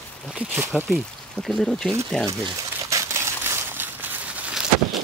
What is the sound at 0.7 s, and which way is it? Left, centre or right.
Speech, centre.